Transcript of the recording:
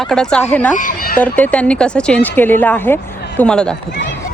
लाकडाचं आहे ना, तर ते त्यांनी कसं चेंज केलेलं आहे तुम्हाला दाखवते.